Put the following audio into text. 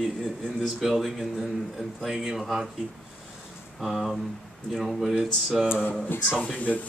In this building and play a game of hockey. But it's something that